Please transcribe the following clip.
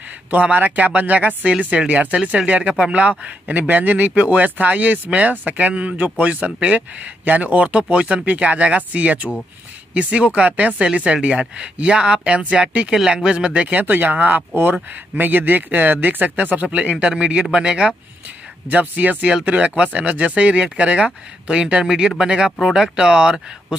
तो हमारा क्या बन जाएगा, सेलिसैल्डिहाइड। सेलिसैल्डिहाइड का फॉर्मूला यानी बेंजीन रिंग पे OH था ये, इसमें सेकेंड जो पोजीशन पे यानी ऑर्थो पोजीशन पे क्या आ जाएगा, CHO। इसी को कहते हैं सेलिसैल्डिहाइड। या आप NCERT के लैंग्वेज में देखें तो यहाँ आप और मैं ये देख सकते हैं, सबसे पहले इंटरमीडिएट बनेगा, जब CHCl3 aqueous NH जैसे ही रिएक्ट करेगा तो इंटरमीडिएट बनेगा प्रोडक्ट, और